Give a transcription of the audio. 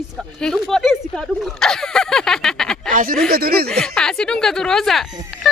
Dhungoo dhiisi kaa dhungoo. Asi dhungatu dhiisi. Asi dhungatu Rooza.